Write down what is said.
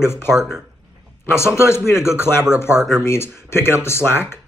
Partner. Now, sometimes being a good collaborative partner means picking up the slack.